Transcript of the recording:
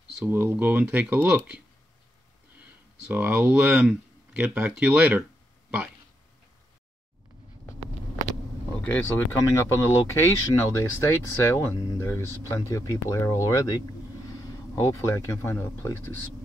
So we'll go and take a look. So I'll get back to you later. Bye. Okay, so we're coming up on the location of the estate sale, and there's plenty of people here already. Hopefully I can find a place to